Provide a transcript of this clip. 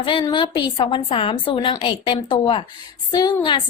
เมื่อปี 2003 สู่นางเอกเต็มตัว ซึ่งงาน